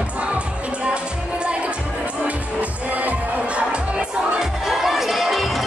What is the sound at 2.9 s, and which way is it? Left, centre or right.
Music, right.